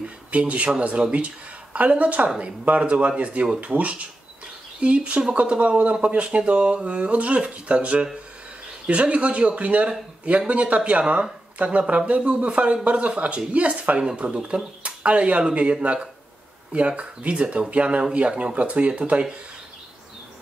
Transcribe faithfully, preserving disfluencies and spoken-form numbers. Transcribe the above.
pięćdziesiąt zrobić, ale na czarnej. Bardzo ładnie zdjęło tłuszcz i przygotowało nam powierzchnię do y, odżywki. Także jeżeli chodzi o cleaner, jakby nie ta piana, tak naprawdę byłby bardzo, znaczy jest fajnym produktem, ale ja lubię jednak, jak widzę tę pianę i jak nią pracuję tutaj.